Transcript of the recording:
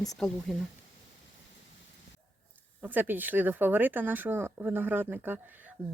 Калугіна. Оце підійшли до фаворита нашого виноградника.